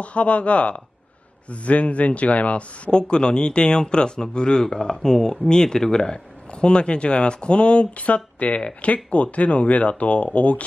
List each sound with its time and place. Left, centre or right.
0.0 s speech: left
2.9 s speech: left
6.5 s speech: left